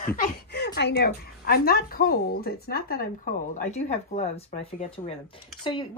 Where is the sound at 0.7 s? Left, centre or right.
Left.